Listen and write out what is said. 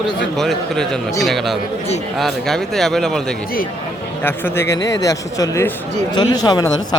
ফরিদপুরের জন্য কেনাকাটা হবে। আর গাভি তো অ্যাভেলেবল দেখি। 100 থেকে নিয়ে এই 140, 40 হবে না, দর্শক।